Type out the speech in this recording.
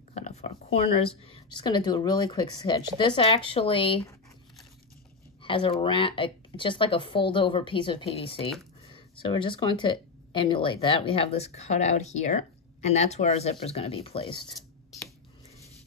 Cut off our corners. I'm just gonna do a really quick sketch. This actually has just like a fold over piece of PVC. So we're just going to emulate that. We have this cut out here, and that's where our zipper is gonna be placed.